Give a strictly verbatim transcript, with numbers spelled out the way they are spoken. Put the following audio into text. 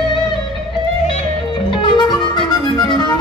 (no speech)